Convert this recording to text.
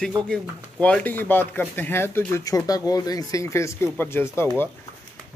सींगों की क्वालिटी की बात करते हैं तो जो छोटा गोल रिंग सींग फेस के ऊपर जचता हुआ।